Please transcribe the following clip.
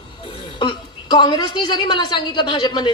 काँग्रेसने जरी मला सांगितलं भाजपमध्ये.